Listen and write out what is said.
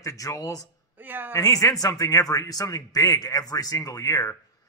The Joels. Yeah. And he's in something big every single year.